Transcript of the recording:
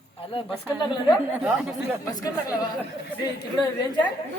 आलं बसकन लागलं रे, बसकन लागला बा. ते तिकडे रेंज आहे.